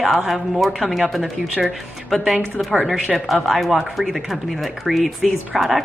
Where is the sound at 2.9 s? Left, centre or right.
Centre.